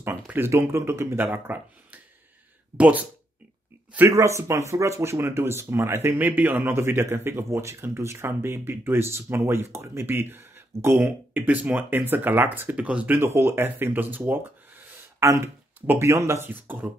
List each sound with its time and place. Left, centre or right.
0.5 s a man's voice: right
1.1 s speech: right
4.1 s a man's voice: right
6.1 s a man's voice: right
10.0 s speech: right
13.2 s speech: right
15.1 s a sound: right
16.1 s speech: right
16.4 s speech: right